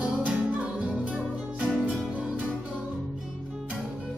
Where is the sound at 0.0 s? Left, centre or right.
Right.